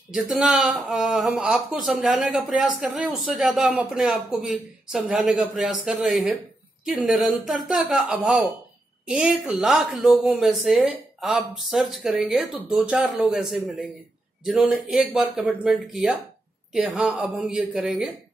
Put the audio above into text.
जितना हम आपको समझाने का प्रयास कर रहे हैं, उससे ज़्यादा हम अपने आप को भी समझाने का प्रयास कर रहे हैं कि निरंतरता का अभाव 1 लाख लोगों में से आप सर्च करेंगे तो 2-4 लोग ऐसे मिलेंगे जिन्होंने एक बार कमिटमेंट किया कि हाँ अब हम ये करेंगे।